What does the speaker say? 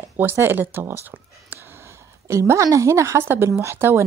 وسائل التواصل. المعنى هنا حسب المحتوى.